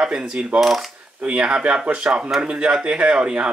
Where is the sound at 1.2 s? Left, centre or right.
Right.